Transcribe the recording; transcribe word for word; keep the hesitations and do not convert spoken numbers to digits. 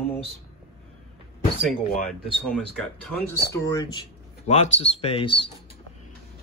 Almost single wide. This home has got tons of storage, lots of space.